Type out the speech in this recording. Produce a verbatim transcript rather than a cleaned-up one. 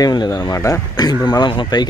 ఏం లేదనమాట. ఇప్పుడు మళ్ళీ మనం పైకి.